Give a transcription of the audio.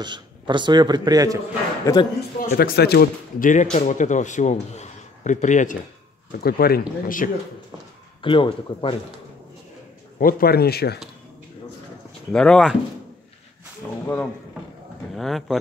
Про свое предприятие. Это, кстати, вот директор вот этого всего предприятия. Такой парень, вообще клевый такой парень. Вот парни еще. Здорово. С Новым годом. А, парни.